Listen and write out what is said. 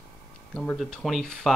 Number to 25.